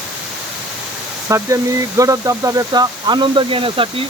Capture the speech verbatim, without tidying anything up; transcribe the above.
सध्या मी गडद धबधब्याचा आनंद घेण्यासाठी.